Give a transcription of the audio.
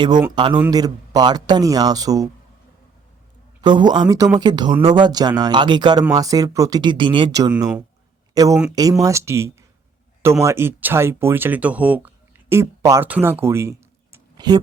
এবং আনন্দের বার্তা নিয়ে আসো। প্রভু, আমি তোমাকে ধন্যবাদ জানাই আগেকার মাসের প্রতিটি দিনের জন্য এবং এই মাসটি তোমার ইচ্ছায় পরিচালিত হোক এই প্রার্থনা করি। হে।